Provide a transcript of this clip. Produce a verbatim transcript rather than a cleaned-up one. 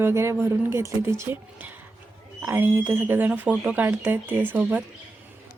वगैरे भरून घेतली तिची आणि ते सगळेजण फोटो काढतायत तिच्यासोबत.